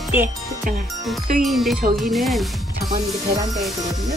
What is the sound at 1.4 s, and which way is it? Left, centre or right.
Speech, centre.